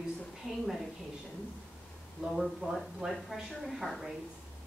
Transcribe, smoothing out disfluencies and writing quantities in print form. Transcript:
Use of pain medications, lower blood pressure and heart rates,